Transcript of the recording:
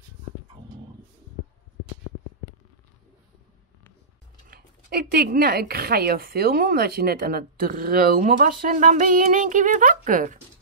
Ik denk, nou, ik ga je filmen omdat je net aan het dromen was en dan ben je in één keer weer wakker.